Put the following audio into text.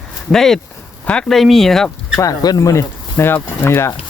ได้พักได้มีนะครับฝากเพื่อนมื้อนี้นะครับนี่ละ